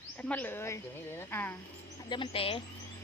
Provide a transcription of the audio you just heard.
ตัดหมดเลย เดี๋ยวนี้เลยนะ เดี๋ยวมันเตะ